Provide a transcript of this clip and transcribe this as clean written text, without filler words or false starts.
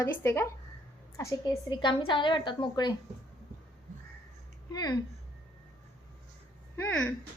दिसते काय? असे केस रिकामी चांगले वाटतात, मोकळे. हम्म. हम्म.